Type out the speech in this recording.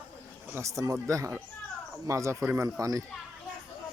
রাস্তার মধ্যে মাজা পরিমাণ পানি।